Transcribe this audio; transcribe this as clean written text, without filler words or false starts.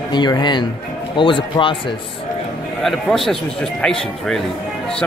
In your hand? What was the process? The process was just patience, really.